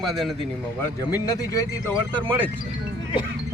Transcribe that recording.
નર્મદા નદીની જમીન નથી જોઈતી તો વળતર મળે જ છે.